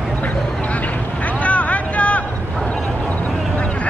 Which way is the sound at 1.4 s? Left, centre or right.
Left.